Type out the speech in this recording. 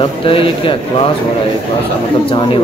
लगता है ये क्या क्लास हो रहा है, क्लास मतलब जाने।